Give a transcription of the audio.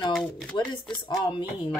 What does this all mean?